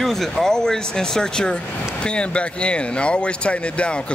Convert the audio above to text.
Use it, always insert your pin back in and always tighten it down, because